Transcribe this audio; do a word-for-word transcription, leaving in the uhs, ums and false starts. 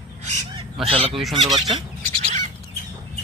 মাশাআল্লাহ, খুবই সুন্দর বাচ্চা।